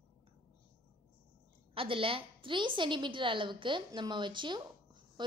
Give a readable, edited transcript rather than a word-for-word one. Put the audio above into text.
அதில் 3 சென்டிமீட்டர் அளவுக்கு நம்ம வச்சு ஒரு